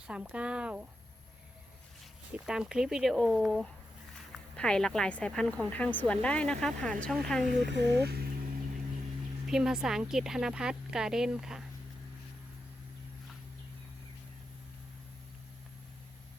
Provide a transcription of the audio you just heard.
39 ติดตามคลิปวิดีโอ ไผ่หลากหลายสายพันธุ์ของทางสวนได้นะคะ ผ่านช่องทาง YouTube พิมพ์ภาษาอังกฤษธนพัฒน์การ์เด้นค่ะ